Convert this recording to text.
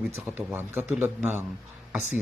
Sa katawan katulad ng asin.